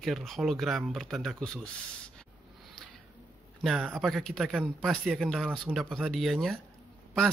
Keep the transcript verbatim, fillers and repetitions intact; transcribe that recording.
Hologram bertanda khusus. Nah, apakah kita akan pasti akan langsung dapat hadiahnya?